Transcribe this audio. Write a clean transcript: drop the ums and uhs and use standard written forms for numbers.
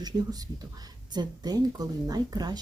Світу. Це день, коли найкраще.